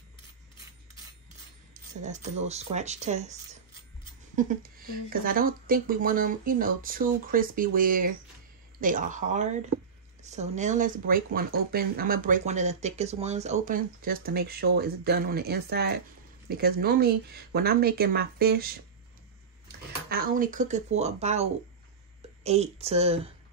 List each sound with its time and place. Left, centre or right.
1.7 s speech: right
4.4 s speech: right
20.1 s speech: right